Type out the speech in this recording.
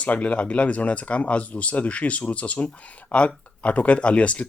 लागलेल्या आगीला विझवण्याचं काम आज दुसऱ्या दिवशी सुरूच असून आग आटोक्यात आली असली.